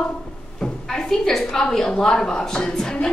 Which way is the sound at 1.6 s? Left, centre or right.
Centre.